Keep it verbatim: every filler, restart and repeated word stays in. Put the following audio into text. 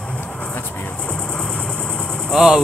That's beautiful. Oh.